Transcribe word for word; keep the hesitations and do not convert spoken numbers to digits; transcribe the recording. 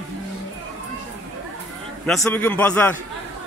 Nasıl bugün pazar?